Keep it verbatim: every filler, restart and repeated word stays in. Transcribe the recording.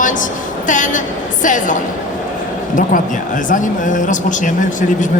Ten sezon. Dokładnie. Zanim e, rozpoczniemy, chcielibyśmy